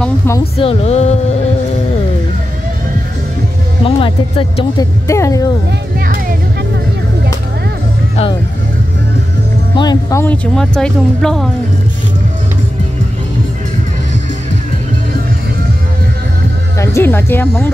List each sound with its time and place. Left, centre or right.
0.4 s speech: left
3.8 s speech: left
5.9 s music: right
9.8 s speech: centre
16.7 s speech: centre